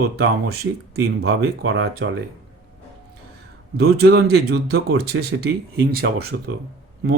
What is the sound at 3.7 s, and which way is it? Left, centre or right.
Speech, right.